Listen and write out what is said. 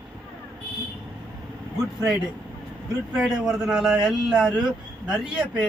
Good Friday. Good Friday வரதுனால எல்லாரும் நிறைய பேர்.